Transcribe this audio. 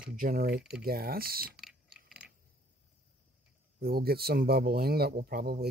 To generate the gas. We will get some bubbling that will probably